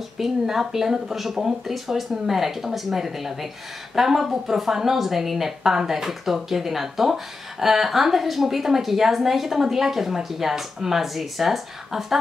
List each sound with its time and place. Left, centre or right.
0.2 s a woman's voice: centre